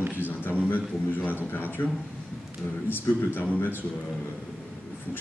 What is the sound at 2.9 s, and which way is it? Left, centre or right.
Speech, left.